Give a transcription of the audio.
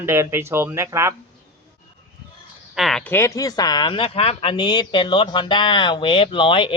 เดินไปชมนะครับ เคสที่ 3 นะครับ อันนี้เป็นรถ Honda Wave 100